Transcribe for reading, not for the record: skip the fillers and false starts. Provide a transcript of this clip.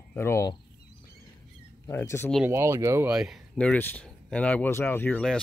at all. Just a little while ago, I noticed, and I was out here last